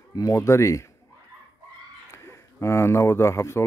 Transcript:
Модари 97 сола.